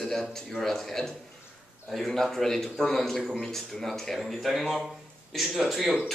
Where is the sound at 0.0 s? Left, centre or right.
Centre.